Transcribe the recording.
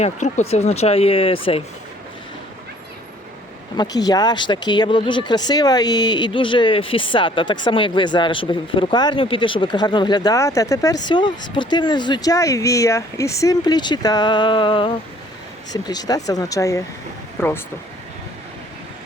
Як trucco — це означає цей макіяж такий. Я була дуже красива і дуже fissata, так само, як ви зараз, щоб в перукарню піти, щоб гарно виглядати. А тепер все, спортивне взуття і via, і semplicità. Semplicità — це означає просто.